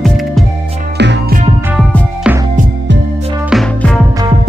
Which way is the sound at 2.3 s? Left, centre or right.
Centre.